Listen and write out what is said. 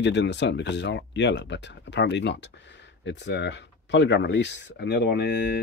In the sun because it's yellow, but apparently not. It's a Polygram release, and the other one is.